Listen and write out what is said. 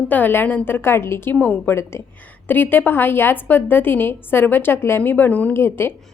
तळल्यानंतर काढली की मऊ पडते. तर इथे पहा, याच पद्धतीने सर्व चकल्या मी बनवून घेते.